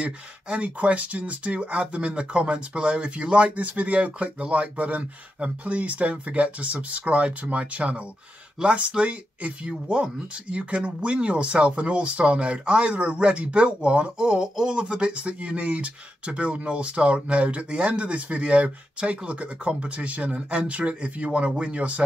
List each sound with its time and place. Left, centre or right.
0.0 s speech: right